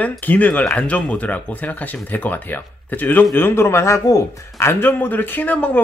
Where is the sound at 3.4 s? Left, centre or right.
Left.